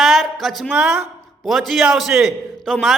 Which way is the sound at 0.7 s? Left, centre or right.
Centre.